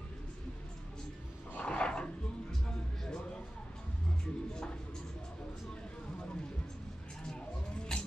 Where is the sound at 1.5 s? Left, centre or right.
Left.